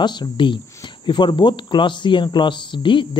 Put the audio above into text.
D. For both clause C and clause D,